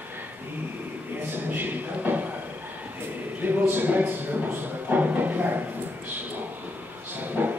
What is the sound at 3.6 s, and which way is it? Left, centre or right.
A man's voice, right.